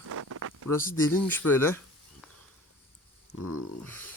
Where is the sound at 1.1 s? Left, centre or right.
Centre.